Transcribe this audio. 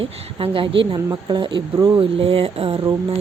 ಹಾಗಾಗಿ ನನ್ನ ಮಕ್ಕಳು ಇಬ್ಬರೂ ಇಲ್ಲೇ ರೂಮ್ನ.